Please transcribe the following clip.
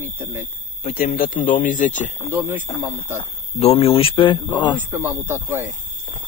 Internet. Păi te-ai mutat în 2010. În 2011 m-am mutat. 2011? În 2011 m-am mutat cu aia.